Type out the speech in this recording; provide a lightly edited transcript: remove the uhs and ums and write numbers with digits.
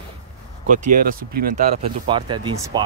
Cotieră suplimentară pentru partea din spate.